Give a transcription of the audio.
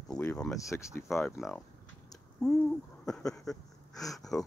Believe I'm at 65 now. Woo!